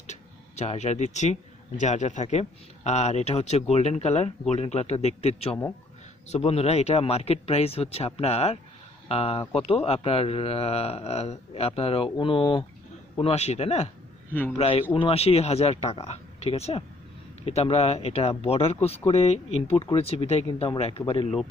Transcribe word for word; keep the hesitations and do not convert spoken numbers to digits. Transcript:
Charger দিচ্ছি, যার যা থাকে। আর এটা হচ্ছে golden colour, golden কালারটা দেখতে চমক। সো বন্ধুরা, এটা মার্কেট প্রাইস হচ্ছে আপনার কত? আপনার আপনার উন উনআশি, তাই না? প্রায় উনআশি হাজার টাকা, ঠিক আছে। এটা আমরা এটা বর্ডার কোর্স করে ইনপুট করেছি বিধায় কিন্তু আমরা একেবারে লো।